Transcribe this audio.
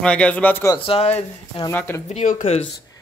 Alright guys, we're about to go outside, and I'm not going to video because